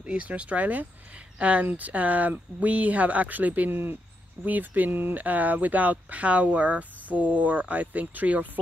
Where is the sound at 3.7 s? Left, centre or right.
Right.